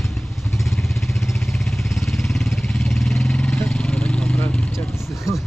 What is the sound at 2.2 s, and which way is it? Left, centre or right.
Vehicle, centre.